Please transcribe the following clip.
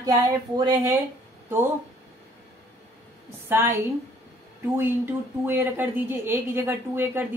क्या है, 4a है, तो साइन 2 इंटू 2a कर दीजिए, ए की जगह 2a कर।